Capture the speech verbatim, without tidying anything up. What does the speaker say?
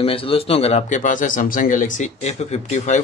में। दोस्तों अगर आपके पास है Samsung Galaxy F fifty five.